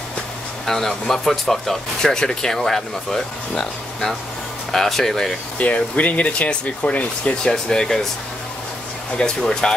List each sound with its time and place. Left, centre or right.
0.7 s speech: centre
5.6 s speech: left
7.5 s speech: centre
9.2 s speech: centre